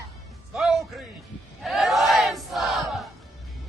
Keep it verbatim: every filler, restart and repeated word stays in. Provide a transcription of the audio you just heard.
Слава Україні! Героям слава!